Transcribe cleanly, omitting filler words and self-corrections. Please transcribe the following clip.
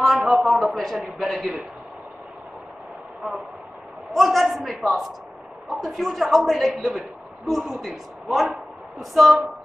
Her pound of flesh and you better give it. All that is in my past. Of the future, how would I like to live it? Do two things. One, to serve.